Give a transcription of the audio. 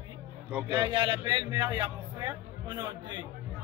Donc, il y a la belle-mère, il y a mon frère, on est en deuil.